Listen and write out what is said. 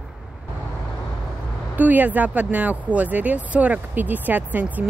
Туя западная Хозери 40-50 см.